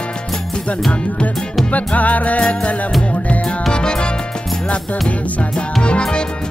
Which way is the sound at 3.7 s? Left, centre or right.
Left.